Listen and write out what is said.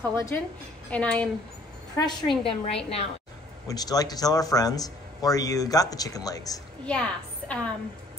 Collagen, and I am pressuring them right now. Would you like to tell our friends where you got the chicken legs? Yes.